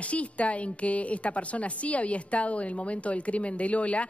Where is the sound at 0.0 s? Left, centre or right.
Left.